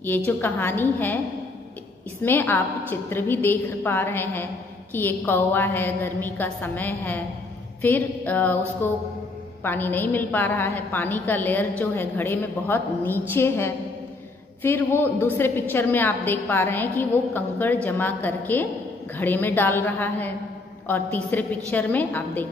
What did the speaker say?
ये जो कहानी है इसमें आप चित्र भी देख पा रहे हैं कि ये कौवा है, गर्मी का समय है, फिर उसको पानी नहीं मिल पा रहा है, पानी का लेयर जो है घड़े में बहुत नीचे है। फिर वो दूसरे पिक्चर में आप देख पा रहे हैं कि वो कंकड़ जमा करके घड़े में डाल रहा है और तीसरे पिक्चर में आप देख।